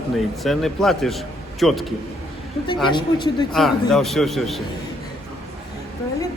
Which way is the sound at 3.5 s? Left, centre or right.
Centre.